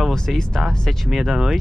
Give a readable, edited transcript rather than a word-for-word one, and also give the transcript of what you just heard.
Pra vocês, tá? 7:30 da noite.